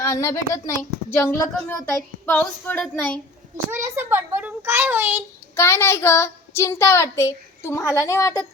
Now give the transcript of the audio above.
अन्न भेटत नाही, जंगल कमी होत आहेत, पाऊस पडत नाही. ईश्वरी, असं बडबडून काय होईल? काय नाही ग, चिंता वाटते. तुम्हाला नाही वाटत?